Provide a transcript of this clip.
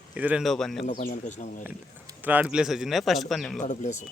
ఇది రెండవ పందెం. రెండో పందానికి వచ్చినాము. థర్డ్ ప్లేస్ వచ్చిందా ఫస్ట్ పందెంలో? Third place.